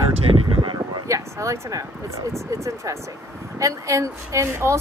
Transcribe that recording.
Entertaining no matter what. Yes, I like to know. It's interesting. And also.